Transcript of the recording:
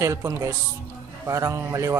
Cellphone guys, parang maliwanag.